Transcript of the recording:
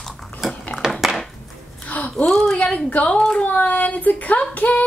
Okay. Ooh, we got a gold one. It's a cupcake.